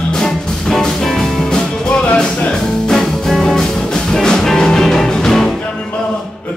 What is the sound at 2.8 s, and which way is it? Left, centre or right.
Music, centre.